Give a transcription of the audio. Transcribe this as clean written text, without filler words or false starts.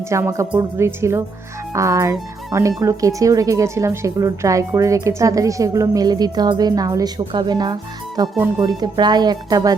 জামা কাপড়গুলি ছিল, আর অনেকগুলো কেচেও রেখে গেছিলাম, সেগুলো ড্রাই করে রেখেছি। তাড়াতাড়ি সেগুলো মেলে দিতে হবে, না হলে শুকাবে না। তখন ঘড়িতে প্রায় 1টা বাজে।